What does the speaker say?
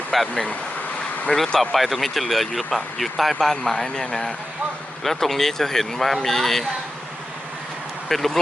81 ไม่รู้ต่อไปตรงนี้จะเหลืออยู่หรือเปล่า อยู่ใต้บ้านไม้เนี่ยนะฮะ แล้วตรงนี้จะเห็นว่ามี เป็นหลุม